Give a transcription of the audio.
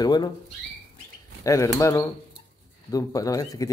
Pero bueno, es el hermano de un... No, este que